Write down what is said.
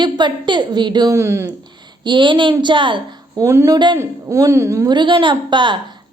விடுபட்டு விடும். ஏனென்றால் உன்னுடன் உன் முருகனப்பா.